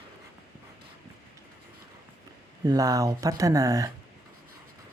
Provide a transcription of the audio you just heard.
ลาวพัฒนา